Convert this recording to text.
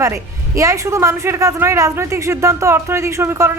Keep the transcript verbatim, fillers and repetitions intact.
পারে। এআই শুধু মানুষের কাজ নয়, রাজনৈতিক সিদ্ধান্ত, অর্থনৈতিক সমীকরণ।